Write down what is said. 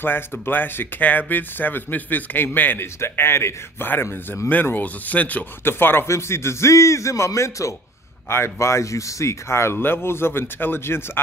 Class to blast your cabbage. Savage Misfitz can't manage the added vitamins and minerals essential to fight off MC disease in my mental. I advise you seek higher levels of intelligence.